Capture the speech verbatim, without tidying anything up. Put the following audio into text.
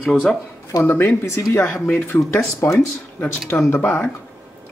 Close up. On the main P C B I have made few test points. Let's turn the back.